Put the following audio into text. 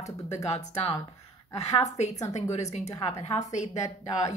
To put the guards down. Have faith something good is going to happen. Have faith that